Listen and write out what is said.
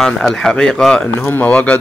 الحقيقة ان هم وجدوا.